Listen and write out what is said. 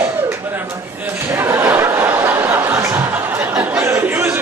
Whatever. Yeah. It was a